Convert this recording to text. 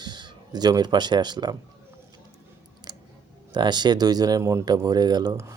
জমির পাশে আসলাম। তা সে দুইজনের মনটা ভরে গেল।